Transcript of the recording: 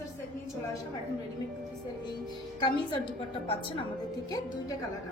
Set নিয়ে চলে আসলাম। এখন রেডিমেড টু পিসের এই কামিজ আর দুপাট্টা পাচ্ছেন আমাদের থেকে দুইটা কালার।